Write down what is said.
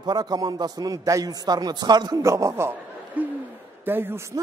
Para komandasının dəyyuslarını çıxardın qabağa. Dəyyus.